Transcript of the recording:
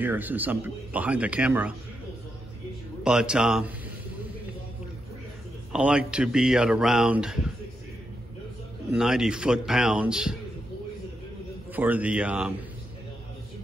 Here since I'm behind the camera, but I like to be at around 90 foot-pounds for the